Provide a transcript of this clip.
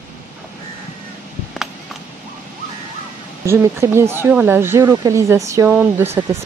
Je mettrai bien sûr la géolocalisation de cet espace.